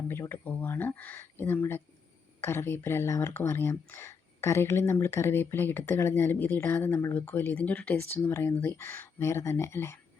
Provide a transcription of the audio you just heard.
പറമ്പിലോട്ട് പോവുകയാണ്. ഇത് നമ്മുടെ കറിവേപ്പില എല്ലാവർക്കും അറിയാം. കറികളിൽ നമ്മൾ കറിവേപ്പില എടുത്തു കളഞ്ഞാലും ഇതിടാതെ നമ്മൾ വെക്കുമല്ലേ. ഇതിന്റെ ഒരു ടേസ്റ്റ് എന്ന് പറയുന്നത് വേറെ തന്നെ അല്ലേ.